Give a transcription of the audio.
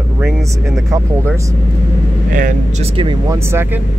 Rings in the cup holders. And just give me 1 second.